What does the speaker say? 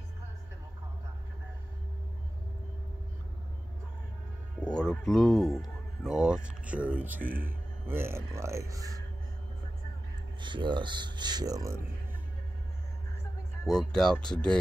Water Blue, North Jersey, van life. Just chilling. Worked out today.